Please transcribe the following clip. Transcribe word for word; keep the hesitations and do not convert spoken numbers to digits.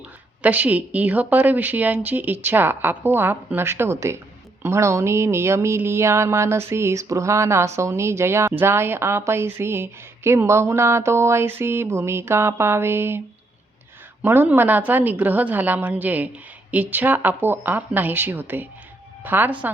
तशी इहपर विषयांची इच्छा आपोआप नष्ट होते. म्हणोनी नियमिलिया मानसी स्पृहा नासोनी जया जाय आपैसी किंबहुना तो ऐसी भूमिका पावे. म्हणून मनाचा निग्रह झाला म्हणजे इच्छा आपोआप नाहीशी होते. फार.